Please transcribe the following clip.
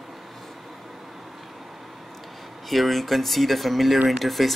Here you can see the familiar interface.